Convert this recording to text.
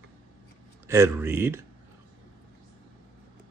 Ed Reed.